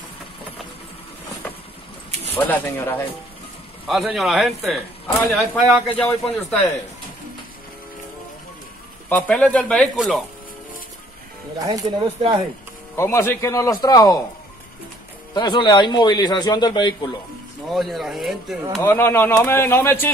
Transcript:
Hola, señora agente. Ah, señor agente. Hágale ahí para allá que ya voy con ustedes. Papeles del vehículo. Señor agente, no los traje. ¿Cómo así que no los trajo? Entonces eso le da inmovilización del vehículo. No, señor agente. No, no, no, no me chiste.